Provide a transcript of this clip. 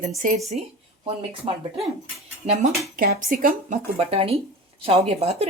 ಇದನ್ನು ಸೇರಿಸಿ ಒಂದು ಮಿಕ್ಸ್ ಮಾಡಿಬಿಟ್ರೆ ನಮ್ಮ ಕ್ಯಾಪ್ಸಿಕಮ್ ಮತ್ತು ಬಟಾಣಿ ಶಾವಿಗೆ ಬಾತು.